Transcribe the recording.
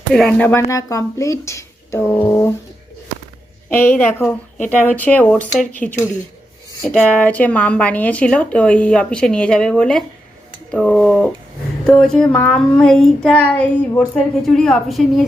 রান্নাবান্না কমপ্লিট। তো এই দেখো, এটা হচ্ছে ওটসের খিচুড়ি। এটা হচ্ছে মাম বানিয়েছিল, তো এই অফিসে নিয়ে যাবে বলে। তো তো হচ্ছে মাম এই ওটসের খিচুড়ি অফিসে নিয়ে।